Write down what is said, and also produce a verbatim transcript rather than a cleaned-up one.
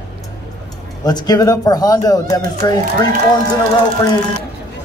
Let's give it up for Hondo, demonstrating three forms in a row for you.